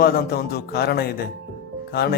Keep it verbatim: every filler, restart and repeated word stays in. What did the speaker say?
ಆದಂಥ ಒಂದು ಕಾರಣ ಇದೆ. ಕಾರಣ.